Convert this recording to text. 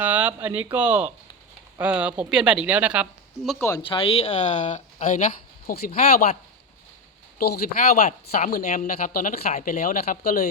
ครับ อันนี้ก็ ผมเปลี่ยนแบตอีกแล้วนะครับ เมื่อก่อนใช้ อะไรนะ 65 วัตต์ ตัว 65 วัตต์ 30,000 แอมป์นะครับ ตอนนั้นขายไปแล้วนะครับ ก็เลย